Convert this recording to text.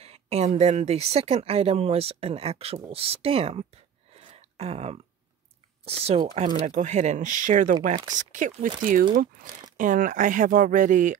And then the second item was an actual stamp. So I'm going to go ahead and share the wax kit with you. And I have already